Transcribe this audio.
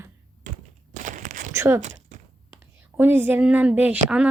Çöp. 10 üzerinden 5. Ana.